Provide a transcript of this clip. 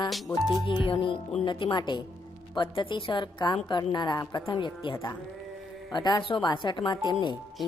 બુદ્ધિજીવીઓની ઉન્નતિ માટે પદ્ધતિસર કામ કરનારા પ્રથમ વ્યક્તિ હતા. 1862માં તેમને.